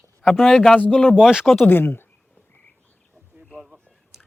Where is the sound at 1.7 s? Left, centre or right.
Left.